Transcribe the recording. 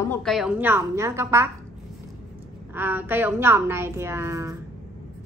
Có một cây ống nhòm nhá các bác. Cây ống nhòm này thì.